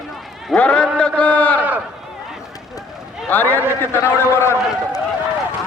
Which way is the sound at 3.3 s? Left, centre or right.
Left.